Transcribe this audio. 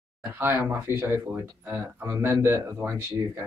Hi, I'm Matthew Sherryford. I'm a member of the Lancashire Youth.